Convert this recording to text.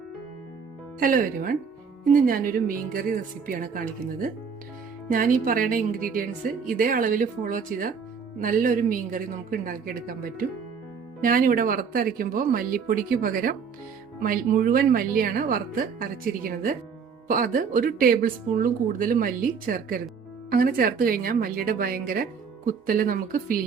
Hello everyone, ഇന്ന് ഞാനൊരു മീൻകറി റെസിപ്പിയാണ് കാണിക്കുന്നത്. ഞാൻ ഈ പറയുന്ന ഇൻഗ്രീഡിയൻസ് ഇതേ അളവിൽ ഫോളോ ചെയ്താൽ നല്ലൊരു മീൻകറി നമുക്ക് ഉണ്ടാക്കിയെടുക്കാൻ പറ്റും. ഞാനിവിടെ വറുത്തരയ്ക്കുമ്പോൾ മല്ലിപ്പൊടിക്ക് പകരം മുഴുവൻ മല്ലിയാണ് വറുത്ത് അരച്ചിരിക്കുന്നത്. അപ്പോൾ അത് ഒരു ടേബിൾ സ്പൂണിലും കൂടുതൽ മല്ലി ചേർക്കരുത്. അങ്ങനെ ചേർത്ത് കഴിഞ്ഞാൽ മല്ലിയുടെ ഭയങ്കര കുത്തൽ നമുക്ക് ഫീൽ.